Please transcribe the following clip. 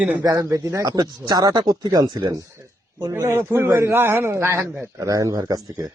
ব্যারাম বেদি নাই। আপনি চারাটা কোত্থেকে আনছিলেন? ফুলবাড়ি রায়হান। রায়হান ভাই। রায়হান ভাইয়ের কাছ থেকে।